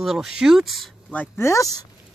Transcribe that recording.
Little shoots like this.